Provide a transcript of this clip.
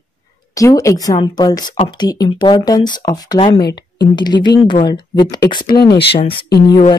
Give examples of the importance of climate in the living world with explanations in your